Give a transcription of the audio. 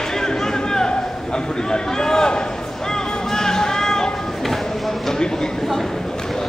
I'm pretty happy. Some people get crazy with it though. They're like,